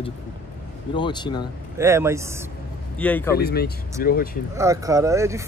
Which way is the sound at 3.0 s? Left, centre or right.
Centre.